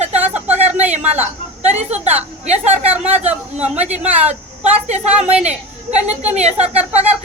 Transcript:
तर असा पगार नाही मला, तरी सुद्धा हे सरकार माझं म्हणजे 5 ते 6 महिने कमीत कमी हे सरकार पगार.